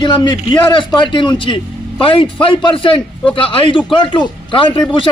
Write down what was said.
మీ BRS party నుంచి 0.5% ఒక 5 కోట్లు కాంట్రిబ్యూషన్.